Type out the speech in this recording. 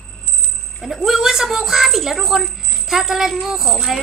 กันนะอุ้ยอุ้ย smoke พลาดอีกแล้วทุกคน ถ้าเล่นโง่ขออภัย